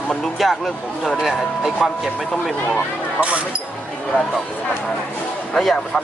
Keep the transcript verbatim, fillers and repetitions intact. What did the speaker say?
มันยุ่งยากเรื่องผมเธอเนี่ยไอ้ความเจ็บไม่ต้องไม่ห่วงหรอกเพราะมันไม่เจ็บจริงๆเวลาเจาะหูกัน แล้วอย่างทำ